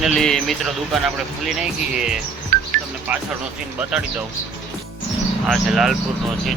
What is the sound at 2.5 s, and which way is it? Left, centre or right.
Music, right.